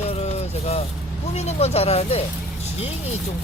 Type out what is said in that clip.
제가 꾸미는 건 잘하는데 주행이 좀.